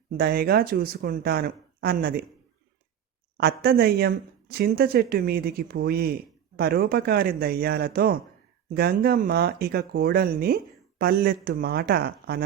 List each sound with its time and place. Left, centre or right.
0.2 s speech: right
3.3 s speech: right